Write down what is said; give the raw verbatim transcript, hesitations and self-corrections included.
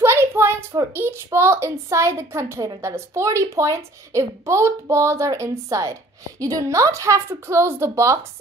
twenty points for each ball inside the container. That is forty points if both balls are inside. You do not have to close the box.